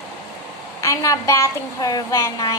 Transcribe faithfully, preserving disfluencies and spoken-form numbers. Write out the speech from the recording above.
I'm not bathing her when I